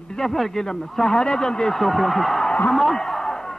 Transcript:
Bizə fərq eləməz. Səhərəcən deyirsə oxuyasın. Amma.